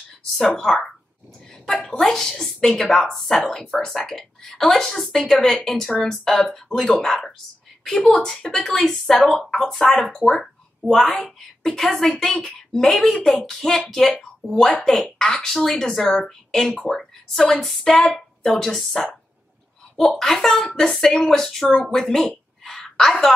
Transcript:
so hard. But let's just think about settling for a second. And let's just think of it in terms of legal matters. People typically settle outside of court. Why? Because they think maybe they can't get what they actually deserve in court. So instead, they'll just settle. Well, I found the same was true with me. I thought